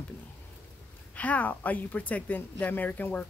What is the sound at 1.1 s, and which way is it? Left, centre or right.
Speech, left.